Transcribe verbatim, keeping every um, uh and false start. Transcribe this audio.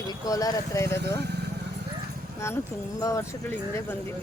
ಕೋಲಾರ ಹತ್ರ ಇರೋದು. ನಾನು ತುಂಬ ವರ್ಷಗಳ ಹಿಂದೆ ಬಂದಿದ್ದೆ.